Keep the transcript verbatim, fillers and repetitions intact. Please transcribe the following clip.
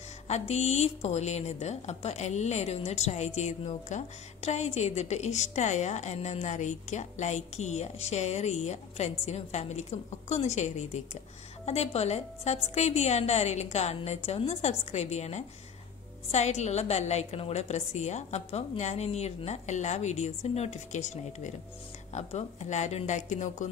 അതേപോലെയാണിത്. അപ്പോൾ എല്ലാവരും ഒന്ന് ട്രൈ ചെയ്ത് നോക്കുക. ട്രൈ ചെയ്തിട്ട് ഇഷ്ടമായ എന്നെ ഒന്ന് അറിയിക്കുക, ലൈക്ക് ചെയ്യുക, ഷെയർ ചെയ്യുക, ഫ്രണ്ട്സിനും ഫാമിലിക്കും ഒക്കെ ഒന്ന് ഷെയർ ചെയ്തേക്കുക. അതേപോലെ സബ്സ്ക്രൈബ് ചെയ്യാണ്ട് ആരെങ്കിലും കാണുന്ന വെച്ചാൽ ഒന്ന് സബ്സ്ക്രൈബ് ചെയ്യണേ. സൈഡിലുള്ള ബെല്ലൈക്കണും കൂടെ പ്രസ് ചെയ്യുക. അപ്പം ഞാൻ ഇനി ഇടുന്ന എല്ലാ വീഡിയോസും നോട്ടിഫിക്കേഷനായിട്ട് വരും. അപ്പം എല്ലാവരും ഉണ്ടാക്കി നോക്കൂ.